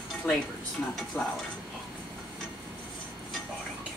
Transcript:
Flavors, not the flour. Oh, don't get.